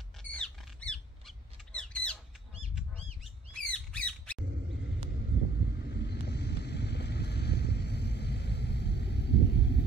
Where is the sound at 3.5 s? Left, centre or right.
Centre.